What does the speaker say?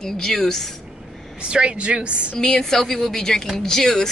Juice. Straight juice. Me and Sophie will be drinking juice.